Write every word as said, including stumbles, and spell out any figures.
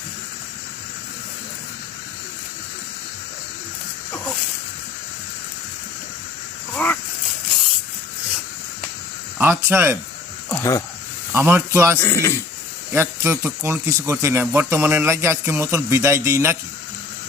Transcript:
আচ্ছা, আমার তো আজকে এক তো তো কোন কিছু করতে না, বর্তমানে লাগে আজকে মতন বিদায় দিই নাকি?